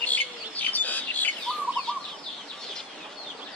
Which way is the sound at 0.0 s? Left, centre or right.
Left.